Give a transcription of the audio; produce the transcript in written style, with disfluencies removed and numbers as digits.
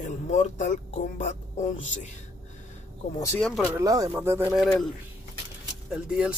El Mortal Kombat 11. Como siempre, ¿verdad? Además de tener el DLC.